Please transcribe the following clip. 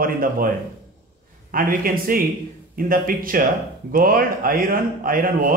In the world. And we can see in the picture gold, iron, iron ore.